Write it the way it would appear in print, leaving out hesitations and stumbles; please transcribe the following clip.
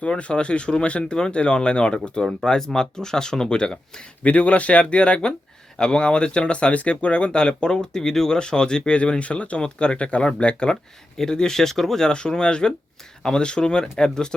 পারবেন, সরাসরি শোরুমে এসে নিতে পারবেন, চাইলে অনলাইনে অর্ডার করতে পারবেন। প্রাইস মাত্র 790 টাকা। ভিডিওগুলো শেয়ার দিয়ে রাখবেন এবং আমাদের চ্যানেলটা সাবস্ক্রাইব করে রাখবেন, তাহলে পরবর্তী ভিডিওগুলো সহজেই পেয়ে যাবেন ইনশাল্লাহ। চমৎকার একটা colour, black colour, এটা দিয়ে শেষ করবো। যারা শোরুমে আসবেন, আমাদের শোরুমের অ্যাড্রেসটা।